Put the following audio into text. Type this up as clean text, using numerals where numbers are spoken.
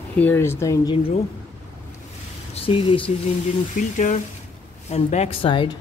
Here is the engine room. See, this is engine filter, and back side.